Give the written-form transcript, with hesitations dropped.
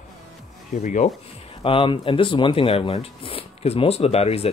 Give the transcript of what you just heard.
Here we go. And this is one thing that I've learned, because most of the batteries that